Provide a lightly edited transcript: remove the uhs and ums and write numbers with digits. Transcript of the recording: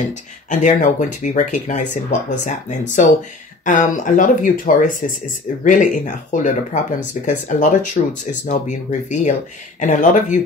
And they're now going to be recognizing what was happening. So a lot of you Tauruses is really in a whole lot of problems because a lot of truths is now being revealed. And a lot of you